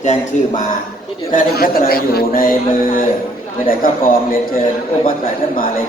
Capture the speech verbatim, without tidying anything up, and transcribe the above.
แจ้งชื่อมาถ้านี่พระไตรอยู่ในมือในใดก็กองเรียนเชิญอุ้มพระไตรท่านมาเลย.